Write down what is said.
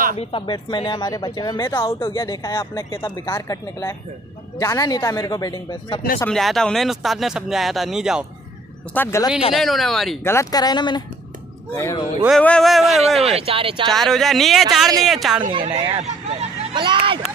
अभी सब बैट्समैन है हमारे बचे हुए। मैं तो आउट हो गया, देखा है आपने कितना बेकार कट निकला है। जाना नहीं था मेरे को बैटिंग पे, सबने समझाया था, उन्हें उस्ताद ने समझाया था नहीं जाओ। उस्ताद गलत करा इन्होंने हमारी गलत करा है ना मैंने। ओए ओए ओए ओए ओए चार हो जाए, नहीं है चार, नहीं है चार, नहीं है ना यार।